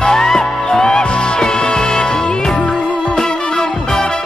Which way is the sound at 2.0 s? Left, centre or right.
Left.